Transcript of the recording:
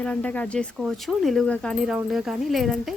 అంటే కట్ చేసుకోవచ్చు, నిలువుగా కానీ రౌండ్గా కానీ, లేదంటే.